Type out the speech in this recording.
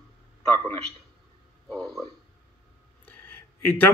Tako nešto. Ovaj. I tamo.